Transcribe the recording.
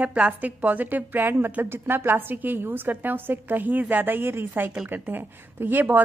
Plastic positive brand, मतलब जितना plastic ये यूज़ करते हैं उससे कहीं ज़्यादा ये रिसाइकल करते हैं, तो ये बहुत।